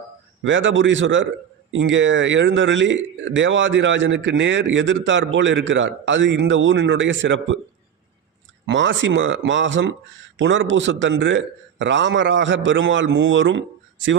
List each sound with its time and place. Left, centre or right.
0.4 s a man's voice: right
8.6 s a man's voice: right